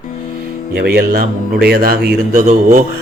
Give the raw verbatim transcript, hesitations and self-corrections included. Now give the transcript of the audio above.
எவையெல்லாம் உன்னுடையதாக இருந்ததோ.